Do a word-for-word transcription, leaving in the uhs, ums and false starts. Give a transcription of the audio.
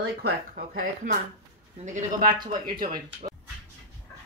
Really quick, okay? Come on. And you're gonna go back to what you're doing.